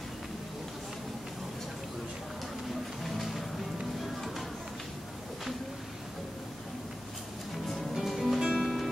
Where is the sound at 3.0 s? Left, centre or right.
Centre.